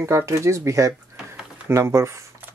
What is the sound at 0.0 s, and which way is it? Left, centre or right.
Speech, right.